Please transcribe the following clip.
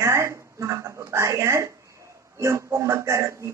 Mga kababayan, yung pong magkaroon.